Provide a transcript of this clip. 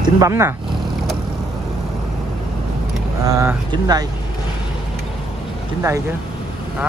Chín bấm nè. Chín đây. Chín đây chứ. Đó.